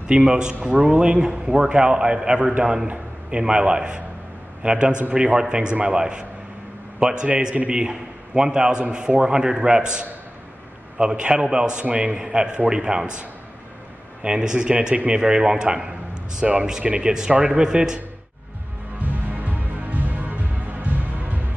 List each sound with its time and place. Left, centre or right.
0.0 s a man's voice: right
7.9 s a man's voice: centre
11.8 s speech: right
14.2 s a man's voice: right
16.8 s speech: right
19.4 s music: right